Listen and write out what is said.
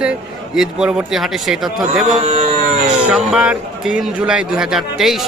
ঈদ পরবর্তী হাটে সেই তথ্য দেব। সোমবার 3 জুলাই 2023।